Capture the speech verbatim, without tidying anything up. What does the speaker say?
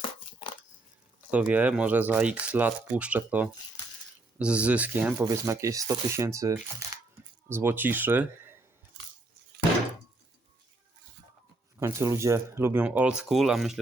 Kto wie, może za x lat puszczę to z zyskiem, powiedzmy jakieś sto tysięcy złociszy. W końcu ludzie lubią old school, a myślę,